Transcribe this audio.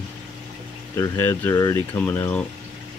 Their heads are already coming out.